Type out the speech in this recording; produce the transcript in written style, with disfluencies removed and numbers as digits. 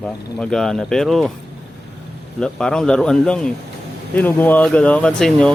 Gumagana. Pero parang laruan lang eh. Yun, gumagalaw. Pansin nyo,